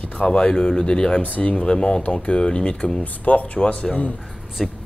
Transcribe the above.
Qui travaillent le délire MCing vraiment en tant que limite comme sport, tu vois. C'est